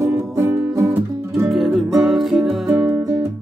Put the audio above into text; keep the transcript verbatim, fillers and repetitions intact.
Yo quiero imaginar.